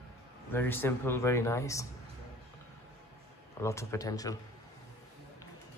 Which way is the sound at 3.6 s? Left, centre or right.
Centre.